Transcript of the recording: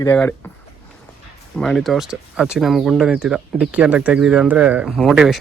ಇದೆ ಗಾಡಿ ಮಾಡಿ ತೋರಿಸ್ತೆ. ಆಚೆ ನಮ್ಮ ಗುಂಡ ನಿಂತಿದ್ದ. ಡಿಕ್ಕಿ ಅಂತ ತೆಗೆದಿದೆ ಅಂದರೆ ಮೋಟಿವೇಶನ್.